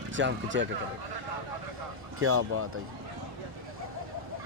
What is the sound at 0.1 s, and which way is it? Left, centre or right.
Speech, centre.